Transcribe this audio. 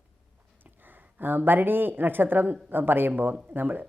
ഭരണി നക്ഷത്രം പറയുമ്പോൾ നമ്മൾ